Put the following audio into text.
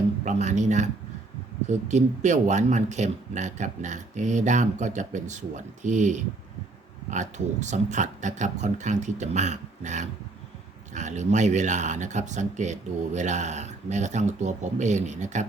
ประมาณนี้นะ คือกินเปรี้ยวหวานมันเค็มนะครับนะนี่ด้ามก็จะเป็นส่วนที่ ถูกสัมผัสนะครับค่อนข้างที่จะมากนะ หรือไม่เวลานะครับสังเกตดูเวลาแม้กระทั่งตัวผมเองนี่นะครับ